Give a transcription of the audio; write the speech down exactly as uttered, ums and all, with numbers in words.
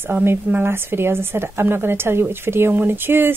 Or maybe my last videos, I said I'm not going to tell you which video I'm going to choose.